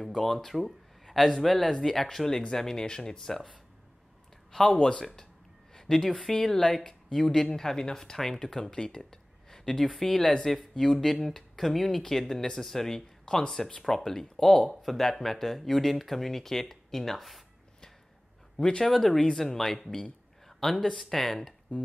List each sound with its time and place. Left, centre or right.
0.0 s speech: centre
5.8 s a woman's voice: centre
10.4 s speech: centre
14.7 s speech: centre
18.6 s speech: left
19.0 s speech: left
19.3 s a man's voice: centre